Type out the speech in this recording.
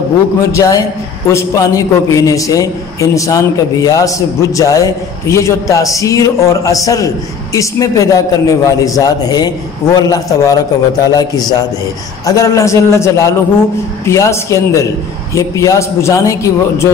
भूख मिट जाए, उस पानी को पीने से इंसान का प्यास बुझ जाए। तो ये जो तासीर और असर इसमें पैदा करने वाली ज़ात है वो अल्लाह तबारक व तआला की ज़ात है। अगर अल्लाह जल्ल जलालुहू प्यास के अंदर ये प्यास बुझाने की जो